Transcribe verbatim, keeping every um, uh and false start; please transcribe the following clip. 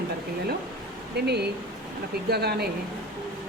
ఉంటారు పిల్లలు. దీన్ని మనకు ఇగ్గగానే.